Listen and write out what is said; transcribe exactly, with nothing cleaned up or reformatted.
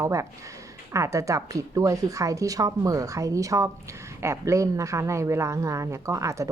แบบ อาจจะจับผิดด้วย คือใครที่ชอบเหม่อใครที่ชอบแอบเล่นนะคะ ในเวลางานเนี่ยก็อาจจะ